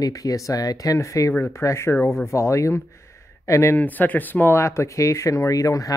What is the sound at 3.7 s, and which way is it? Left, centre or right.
Speech, left.